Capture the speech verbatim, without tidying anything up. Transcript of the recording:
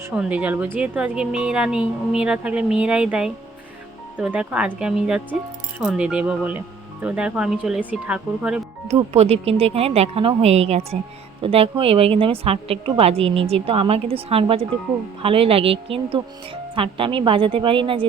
সন্ধে জ্বালবো। যেহেতু আজকে মেয়েরা নেই, মেয়েরা থাকলে মেয়েরাই দেয়। তো দেখো আজকে আমি যাচ্ছি সন্ধে দেবো বলে। তো দেখো আমি চলে এসেছি ঠাকুর ঘরে, ধূপ প্রদীপ কিন্তু এখানে দেখানো হয়ে গেছে। তো দেখো এবার কিন্তু আমি শাঁখটা একটু বাজিয়ে নিয়েছি। তো আমার কিন্তু শাঁখ বাজাতে খুব ভালোই লাগে, কিন্তু শাঁখটা আমি বাজাতে পারি না। যে।